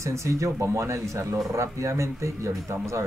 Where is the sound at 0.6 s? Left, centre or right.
Right.